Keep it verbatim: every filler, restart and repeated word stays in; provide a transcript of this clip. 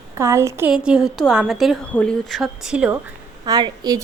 কালকে যেহেতু আমাদের হোলি উৎসব ছিল, আর।